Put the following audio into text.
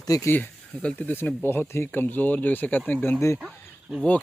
गलती की, गलती तो इसने बहुत ही कमज़ोर, जो इसे कहते हैं गंदी, वो।